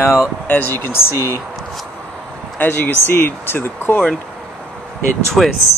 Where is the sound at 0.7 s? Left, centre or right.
Left.